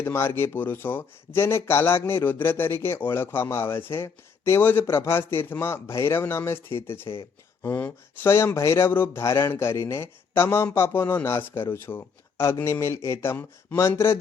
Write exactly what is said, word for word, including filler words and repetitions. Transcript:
માર્ગી પુરુષો, જેને કાલાગ્નિ રુદ્ર તરીકે ઓળખવામાં આવે છે, તેવો જ પ્રભાસ તીર્થમાં ભૈરવ નામે સ્થિત છે. હું સ્વયં ભૈરવ રૂપ ધારણ કરીને તમામ પાપોનો નાશ કરું છું. અગ્નિમિલ એતમ મંત્ર.